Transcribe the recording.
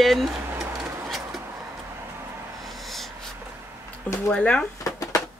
Voilà.